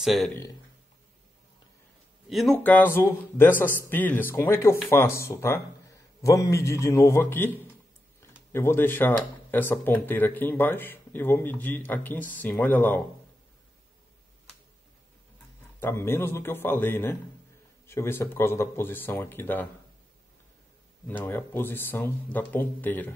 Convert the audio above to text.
Série. E no caso dessas pilhas, como é que eu faço, tá? Vamos medir de novo aqui. Eu vou deixar essa ponteira aqui embaixo e vou medir aqui em cima. Olha lá, ó. Tá menos do que eu falei, né? Deixa eu ver se é por causa da posição aqui da... Não, é a posição da ponteira.